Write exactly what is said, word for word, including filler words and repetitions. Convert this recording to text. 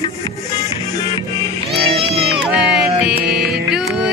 Birthday to.